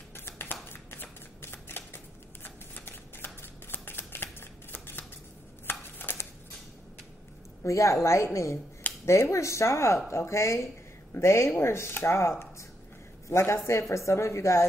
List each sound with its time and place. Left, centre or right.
0.1 s finger snapping: left
1.4 s shuffling cards: left
5.7 s a sound: left
7.6 s a woman's voice: left
8.8 s finger snapping: left
9.3 s speech: left